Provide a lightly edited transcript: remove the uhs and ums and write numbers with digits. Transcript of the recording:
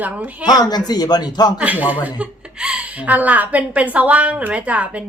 องแห้ง ทองจังซี่บ่นี่ทองคือหัวบ่นี่ อันละเป็นสว่างเห็นไหมจ้ะเป็น